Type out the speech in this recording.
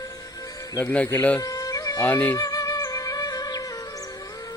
लग्न केलं आणि.